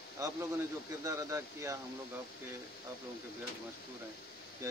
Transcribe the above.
आप लोगों ने जो किरदार अदा किया, हम लोग आप लोगों के बेहद मशकूर हैं।